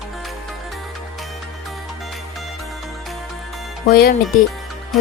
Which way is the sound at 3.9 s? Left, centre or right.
Left.